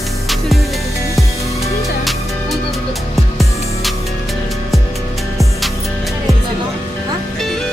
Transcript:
ಉಂಟಾ? ಉಂಟು ಉಂಟು. ಹಾ?